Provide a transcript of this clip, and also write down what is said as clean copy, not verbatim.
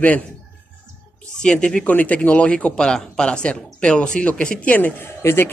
Científico ni tecnológico para hacerlo. Pero sí, lo que sí tiene es de que